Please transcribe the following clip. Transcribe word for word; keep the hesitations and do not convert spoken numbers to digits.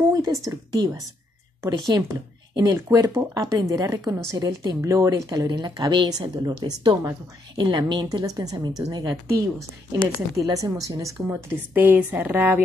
Muy destructivas. Por ejemplo, en el cuerpo, aprender a reconocer el temblor, el calor en la cabeza, el dolor de estómago, en la mente los pensamientos negativos, en el sentir las emociones como tristeza, rabia.